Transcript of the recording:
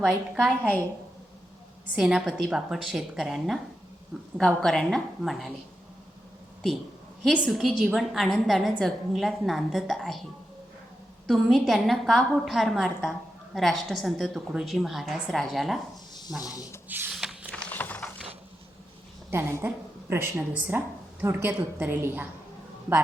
वाईट काय आहे? सेनापती बापट शेतकऱ्यांना, गावकऱ्यांना म्हणाले. 3. हे सुखी जीवन आनंदानं जंगलात नांदत आहे. तुम्ही त्यांना का हो ठार मारता? राष्ट्रसंत तुकडोजी महाराज राजाला म्हणाले. त्यानंतर प्रश्न दुसरा, थोडक्यात उत्तरे लिहा.